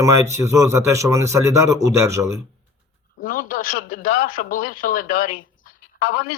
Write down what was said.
Тримають в СІЗО за те, що вони Соледар удержали? Ну, да, що були в Соледарі. А вони